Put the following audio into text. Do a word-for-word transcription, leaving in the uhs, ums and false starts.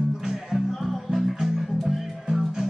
(no speech)